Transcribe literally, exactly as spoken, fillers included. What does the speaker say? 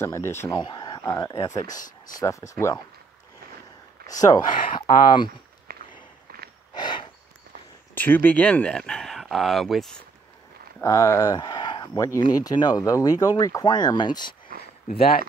Some additional uh, ethics stuff as well. So, um, to begin then uh, with uh, what you need to know, the legal requirements that